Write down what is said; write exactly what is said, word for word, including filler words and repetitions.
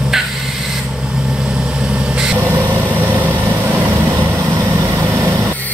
(no speech)